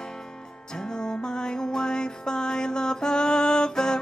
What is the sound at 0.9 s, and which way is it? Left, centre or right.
Music, centre.